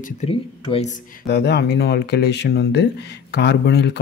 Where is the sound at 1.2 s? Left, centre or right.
Left.